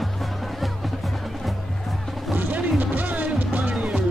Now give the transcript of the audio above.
Presenting the pride of the Pioneers.